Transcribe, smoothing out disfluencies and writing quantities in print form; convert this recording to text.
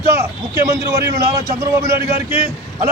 ముఖ్యమంత్రి వర్యులు నారా చంద్రబాబు నాయుడు గారికి,